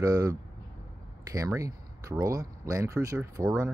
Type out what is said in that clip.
Camry, Corolla, Land Cruiser, 4Runner.